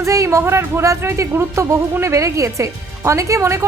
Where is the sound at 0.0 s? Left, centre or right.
Right.